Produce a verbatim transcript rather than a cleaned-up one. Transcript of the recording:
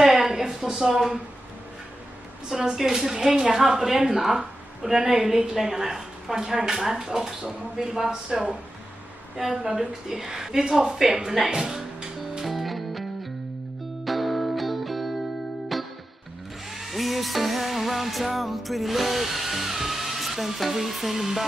Sen eftersom så den ska ju typ hänga här på denna och den är ju lite längre ner. Man kan ju mäta också om man vill vara så jävla duktig. Vi tar fem ner. We used to hang around town pretty late. Spent the week thinking about.